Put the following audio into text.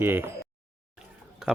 เค ครับ